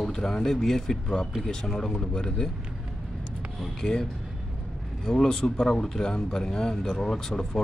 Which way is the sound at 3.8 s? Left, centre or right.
Centre.